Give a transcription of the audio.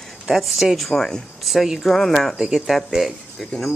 That's stage one. So you grow them out, they get that big. They're going to